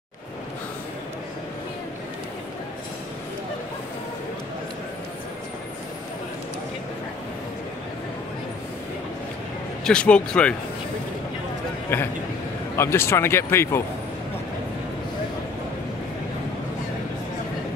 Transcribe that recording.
Just walk through. Yeah. I'm just trying to get people.